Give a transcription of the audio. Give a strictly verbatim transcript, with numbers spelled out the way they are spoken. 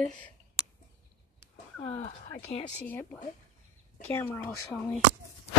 Uh, I can't see it, but camera will show me.